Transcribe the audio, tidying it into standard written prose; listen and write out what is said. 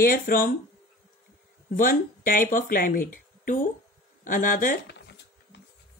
Air from one type of climate to another.